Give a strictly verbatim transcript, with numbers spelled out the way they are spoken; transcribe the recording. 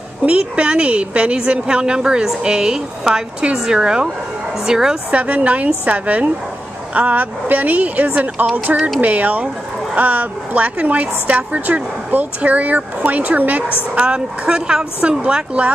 Meet Benny. Benny's impound number is A five two zero zero seven nine seven. Uh, Benny is an altered male, uh, black and white Staffordshire Bull Terrier Pointer mix, um, could have some black lab.